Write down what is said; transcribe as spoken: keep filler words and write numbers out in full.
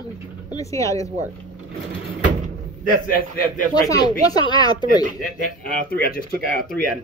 Let me see how this works. That's that's that, that's right there. What's on What's on aisle three? That, that, that, aisle three. I just took aisle three out.